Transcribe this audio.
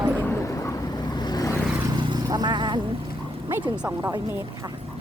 เองลูก ประมาณ ไม่ถึง 200 เมตรค่ะ